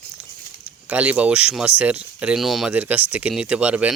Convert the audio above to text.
কালীবাউস মাছের রেণু আমাদের কাছ থেকে নিতে পারবেন।